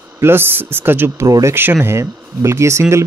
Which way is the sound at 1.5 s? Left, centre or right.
Right.